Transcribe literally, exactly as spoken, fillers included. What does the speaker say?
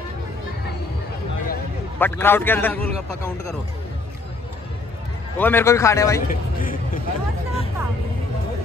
But crowd के अंदर golgappa count करो। वो मेरे को भी खाने भाई।